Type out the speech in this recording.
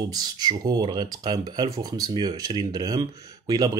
ب6 شهور غتقام ب 1520 درهم. وإلا.